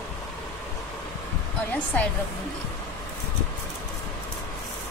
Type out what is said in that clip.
और यहाँ साइड रख दूंगी।